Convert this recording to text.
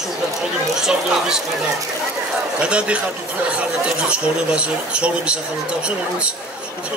და ჩვენი მოსწავლეების მხრიდან. გადადიხართ უფრო ახალ ეტაპზე ცხოვრების ახალ ეტაპზე, რომელიც უფრო.